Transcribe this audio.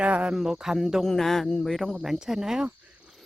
뭐 감동란 뭐 이런 거 많잖아요.